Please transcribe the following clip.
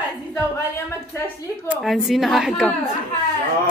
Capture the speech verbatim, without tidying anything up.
عزيزه وغاليه ما قلتهاش ليكم. نسيناها حكا.